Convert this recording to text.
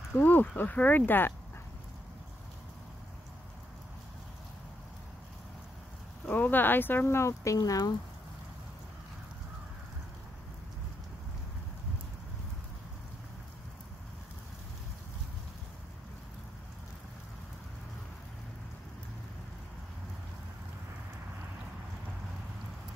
Ooh, I heard that. All the ice are melting now.